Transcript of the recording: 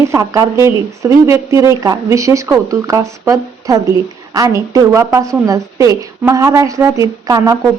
साकारलेली स्त्री व्यक्तिरेखा विशेष कौतुकास्पद ठरली आणि तेव्हापासूनच ते महाराष्ट्रातील कानाकोपऱ्यात.